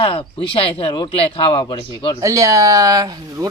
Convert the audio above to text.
ભૂસાય છે, રોટલા ખાવા પડે છે કોણ. અલ્યા.